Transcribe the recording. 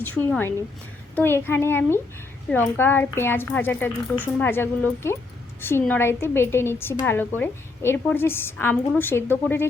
কিছুই হয়নি। তো এখানে আমি লঙ্কা আর পেঁয়াজ ভাজাটা, রসুন ভাজাগুলোকে শিলনোড়াইতে বেটে নিচ্ছি ভালো করে। এরপর যে আমগুলো সেদ্ধ করে।